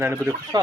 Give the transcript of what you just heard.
Буде.